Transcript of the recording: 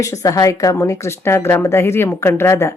ಸಹಾಯಕ ಮುನಿಕೃಷ್ಣ, ಗ್ರಾಮದ ಹಿರಿಯ ಮುಖಂಡರಾದ.